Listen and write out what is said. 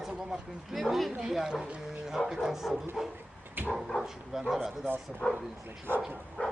Katılmamak mümkün değil. Yani hakikaten sabır. Çünkü ben herhalde daha sabırlı bir insanım. Çünkü çok